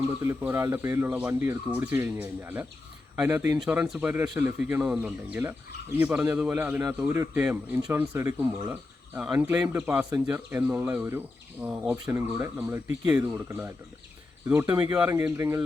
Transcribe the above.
കുടുംബത്തിൽ ഇപ്പോൾ ഒരാളുടെ പേരിലുള്ള വണ്ടി എടുത്ത് ഓടിച്ചു കഴിഞ്ഞ് കഴിഞ്ഞാൽ അതിനകത്ത് ഇൻഷുറൻസ് പരിരക്ഷ ലഭിക്കണമെന്നുണ്ടെങ്കിൽ ഈ പറഞ്ഞതുപോലെ അതിനകത്ത് ഒരു ടേം ഇൻഷുറൻസ് എടുക്കുമ്പോൾ അൺക്ലെയിംഡ് പാസഞ്ചർ എന്നുള്ള ഒരു ഓപ്ഷനും കൂടെ നമ്മൾ ടിക്ക് ചെയ്ത് കൊടുക്കേണ്ടതായിട്ടുണ്ട്. ഇത് ഒട്ടുമിക്കവാറും കേന്ദ്രങ്ങളിൽ.